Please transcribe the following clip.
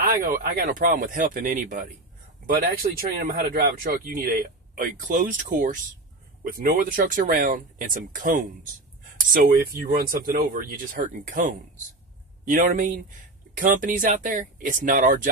I got no problem with helping anybody, but actually training them how to drive a truck, you need a closed course with no other trucks around and some cones. So if you run something over, you're just hurting cones. You know what I mean? Companies out there, it's not our job.